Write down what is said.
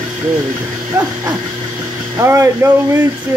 There we go. All right, no leaks.